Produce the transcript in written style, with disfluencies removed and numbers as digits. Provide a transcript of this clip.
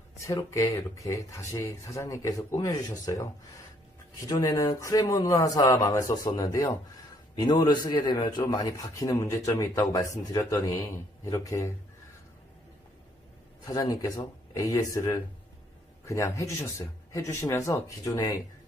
새롭게 이렇게 다시 사장님께서 꾸며주셨어요. 기존에는 크레모나사 망을 썼었는데요. 미노를 쓰게 되면 좀 많이 박히는 문제점이 있다고 말씀드렸더니 이렇게 사장님께서 AS를 그냥 해주셨어요. 해주시면서 기존에